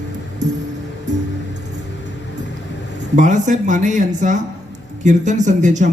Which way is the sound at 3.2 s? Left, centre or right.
Right.